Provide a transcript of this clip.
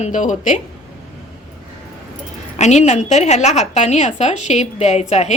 बंद होते आणि नंतर ह्याला हाताने असा शेप द्यायचा आहे.